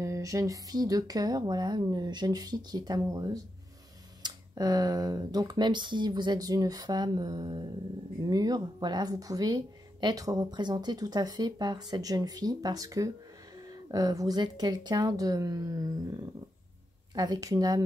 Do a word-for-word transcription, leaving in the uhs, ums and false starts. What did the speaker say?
Jeune fille de cœur, voilà, une jeune fille qui est amoureuse. Euh, donc même si vous êtes une femme euh, mûre, voilà, vous pouvez être représentée tout à fait par cette jeune fille parce que euh, vous êtes quelqu'un de avec une âme.